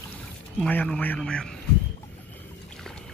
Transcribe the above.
Lumayan, lumayan, lumayan.